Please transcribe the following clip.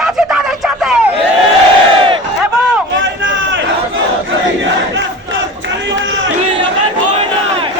আছি তাদের সাথে। এবং।